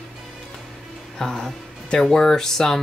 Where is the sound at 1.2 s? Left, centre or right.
Centre.